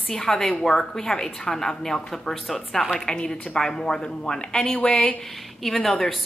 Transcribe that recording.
See how they work. We have a ton of nail clippers, so it's not like I needed to buy more than one anyway, even though they're